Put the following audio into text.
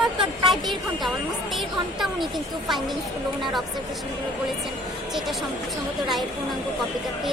প্রায় 1.5 ঘন্টা, অলমোস্ট 1.5 ঘন্টা উনি কিন্তু ফাইন্ডিংসগুলো, ওনার অবজারভেশনগুলো বলেছেন, যেটা সম্ভবত রায়ের পূর্ণাঙ্গ কপিটা।